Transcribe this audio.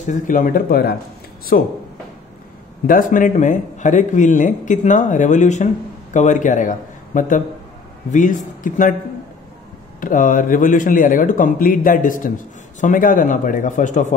Kilometre per hour. So 10 minute में हर एक wheel ने कितना रेवोल्यूशन कवर किया रहेगा, मतलब व्हील्स कितना रेवोल्यूशन लिया रहेगा to complete that distance. So हमें क्या करना पड़ेगा, फर्स्ट ऑफ